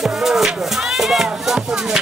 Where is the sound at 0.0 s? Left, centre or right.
Centre.